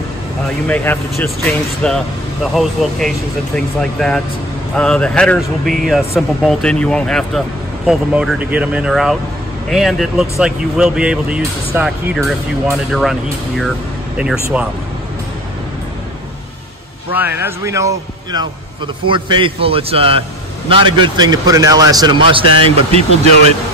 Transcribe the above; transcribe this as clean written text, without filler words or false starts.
You may have to just change the hose locations and things like that. The headers will be a simple bolt in. You won't have to pull the motor to get them in or out. And it looks like you will be able to use the stock heater if you wanted to run heat in your swap. Brian, as we know, you know, for the Ford faithful, it's not a good thing to put an LS in a Mustang, but people do it.